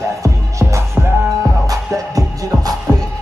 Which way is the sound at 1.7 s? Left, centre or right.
Right.